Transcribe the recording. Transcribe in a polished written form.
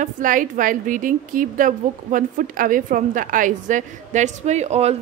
Flight while reading, keep the book 1 foot away from the eyes. That's why.